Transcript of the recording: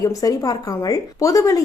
சரிபார்க்காமல் பொதுவெளி.